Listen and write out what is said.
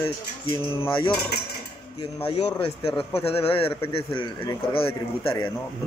Quien mayor respuesta debe dar de repente es el encargado de tributaria, ¿no?